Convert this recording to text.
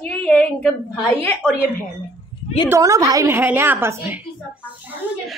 ये इनका भाई है और ये बहन है, ये दोनों भाई बहन है आपस में।